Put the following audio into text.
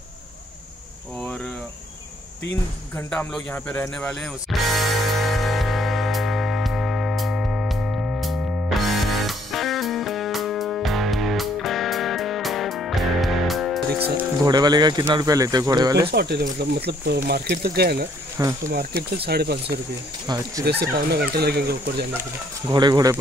और 3 घंटा हम लोग यहाँ पे रहने वाले हैं। रिक्शा। घोड़े वाले का कितना रुपया लेते हैं घोड़े वाले? कौन सा होटल है? मतलब मार्केट तक गया ना, हाँ। तो मार्केट तक 550 रुपये। इधर से अच्छा। पौना घंटा लगेंगे ऊपर जाने के लिए। घोड़े।